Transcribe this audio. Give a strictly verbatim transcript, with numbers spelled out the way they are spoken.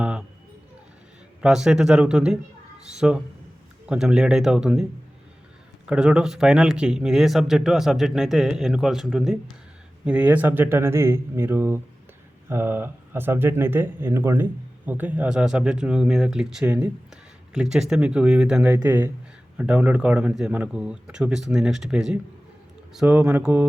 Process అయితే జరుగుతుంది. So కొంచెం లేట్ అయితే అవుతుంది. ఇక్కడ చూడు, ఫైనల్కి మీది ఏ సబ్జెక్టు ఆ సబ్జెక్ట్ని అయితే ఎన్నుకోవాల్సి ఉంటుంది. మీది ఏ సబ్జెక్ట్ అనేది మీరు ఆ సబ్జెక్ట్ని అయితే ఎన్నుకోండి. ఓకే, ఆ సబ్జెక్ట్ మీద క్లిక్ చేయండి. క్లిక్ చేస్తే మీకు ఈ విధంగా అయితే డౌన్లోడ్ కావడం అయితే మనకు చూపిస్తుంది next page. So మనకు.